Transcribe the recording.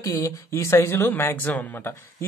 ఈ సైజులు మ్యాక్సిమం అనమాట.